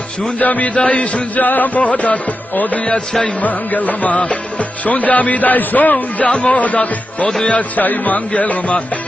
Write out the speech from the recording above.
Shunca miday shunca modat, o dünya çay mangelma. Shunca miday shunca modat, o dünya çay mangelma.